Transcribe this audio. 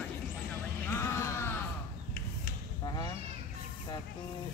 Tahan. 1.